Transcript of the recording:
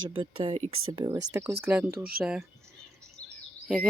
Żeby te Xy były. Z tego względu, że jak